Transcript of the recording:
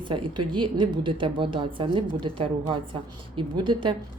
І тоді не будете бодатися, не будете ругатися і будете.